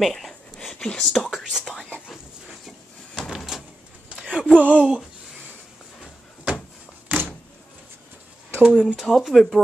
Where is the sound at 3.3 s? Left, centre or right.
Centre.